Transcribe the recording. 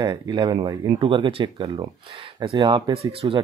है 11y, into करके check कर लो। ऐसे यहाँ पे 6 2 ज़ा।